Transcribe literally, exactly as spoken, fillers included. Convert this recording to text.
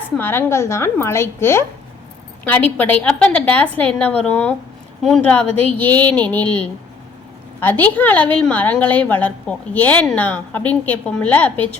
மரங்கள் தான் மழைக்கு அடிப்படை. அப்போ இந்த டேஸில் என்ன வரும்? மூன்றாவது ஏனெனில். அதிக அளவில் மரங்களை வளர்ப்போம். ஏன்னா அப்படின்னு கேட்போம்ல பேச்சு.